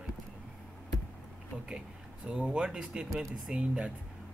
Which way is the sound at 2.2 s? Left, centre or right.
Centre.